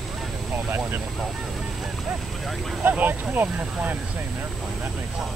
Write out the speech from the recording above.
All that difficult. Although two of them are flying the same airplane, that makes it.